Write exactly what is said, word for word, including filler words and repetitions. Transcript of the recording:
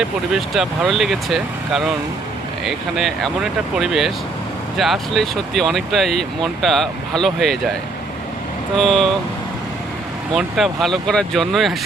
পরিবেশটা ভালো লেগেছে, কারণ এখানে এমন একটা পরিবেশ যে আসলেই সত্যি অনেকটাই মনটা ভালো হয়ে যায়। তো মনটা ভালো করার জন্যই।